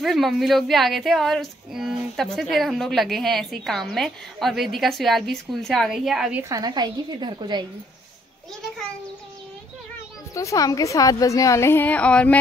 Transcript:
फिर मम्मी लोग भी आ गए थे और तब से फिर हम लोग लगे हैं ऐसे ही काम में। और वेदिका सुयाल भी स्कूल से आ गई है, अब ये खाना खाएगी फिर घर को जाएगी। तो शाम के 7 बजने वाले हैं और मैं